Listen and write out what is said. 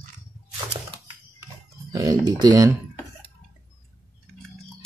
Ayan, dito yan.